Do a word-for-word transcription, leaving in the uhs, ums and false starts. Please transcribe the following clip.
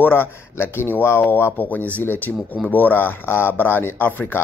Bora, lakini wao wapo kwenye zile timu kumi bora uh, barani Afrika.